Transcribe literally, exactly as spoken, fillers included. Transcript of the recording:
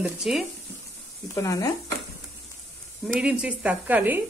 வந்துருச்சு. இப்போ நான் மீடியம் சைஸ் தக்காளி.